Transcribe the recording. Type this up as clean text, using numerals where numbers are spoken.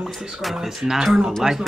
If it's not a life.